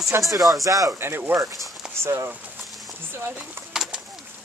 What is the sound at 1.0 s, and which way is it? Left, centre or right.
Speech, right.